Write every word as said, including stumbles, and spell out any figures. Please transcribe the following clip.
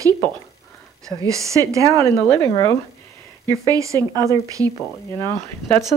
People. So if you sit down in the living room, you're facing other people, you know? That's